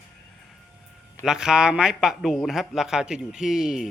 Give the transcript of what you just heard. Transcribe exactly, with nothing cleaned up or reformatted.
ราคาไม้ประดู่นะครับ ราคาจะอยู่ที่